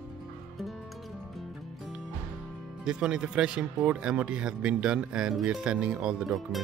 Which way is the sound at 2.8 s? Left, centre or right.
Centre.